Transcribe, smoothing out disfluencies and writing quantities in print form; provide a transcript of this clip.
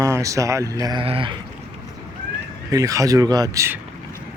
মাশাআল্লাহ, এগুলি খাজুর গাছ।